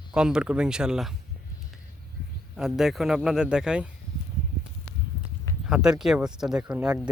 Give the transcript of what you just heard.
Complete করবো ইনশাল্লাহ। আর দেখুন আপনাদের দেখাই হাতের কি অবস্থা, দেখুন।